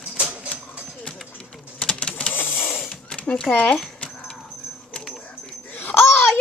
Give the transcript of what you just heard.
Okay. Oh,